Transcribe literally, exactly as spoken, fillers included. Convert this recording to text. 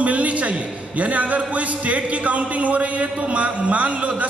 मिलनी चाहिए। यानी अगर कोई स्टेट की काउंटिंग हो रही है तो मा, मान लो दस।